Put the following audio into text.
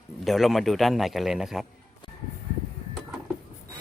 เดี๋ยวเรามาดูด้านในกันเลยนะครับ